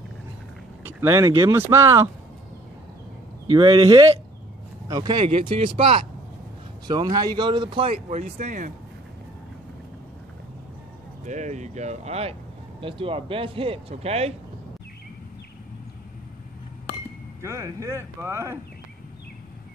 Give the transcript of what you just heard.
Landon, give him a smile. You ready to hit? Okay, get to your spot. Show them how you go to the plate, where you stand. There you go. All right, let's do our best hits, okay? Good hit, bud.